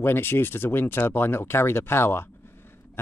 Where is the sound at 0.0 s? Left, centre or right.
Left.